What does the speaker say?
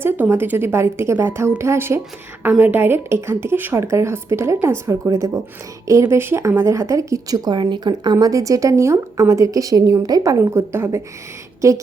তোমাদের যদি বাড়ির থেকে ব্যথা উঠে আসে, আমরা ডাইরেক্ট এখান থেকে সরকারি হসপিটালে ট্রান্সফার করে দেবো। এর বেশি আমাদের হাতে আর কিচ্ছু করার নেই, কারণ আমাদের যেটা নিয়ম আমাদেরকে সেই নিয়মটাই পালন করতে হবে। কে।